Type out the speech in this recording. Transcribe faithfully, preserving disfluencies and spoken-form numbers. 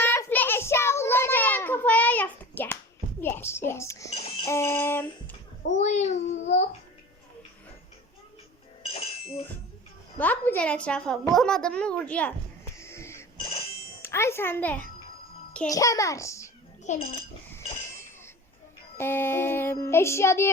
Harfle eşya bulmaya kafaya yastık gel. Yes. Yes. Ee, Oy. Vur. Bakmayacaksın etrafa. Bulamadın mı vuracağım. Ay sende. Ke Kemer. Kemer. Ee, Eşya diye.